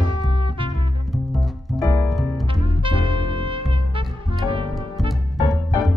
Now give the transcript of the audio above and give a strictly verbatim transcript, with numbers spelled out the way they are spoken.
(no speech)